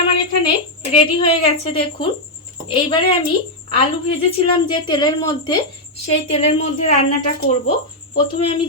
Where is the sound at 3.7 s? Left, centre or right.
Centre.